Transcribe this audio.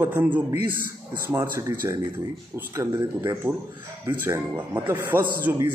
प्रथम जो 20 smart city चयनित हुई उसके अंदर एक उदयपुर भी चयन हुआ। मतलब फर्स्ट जो 20।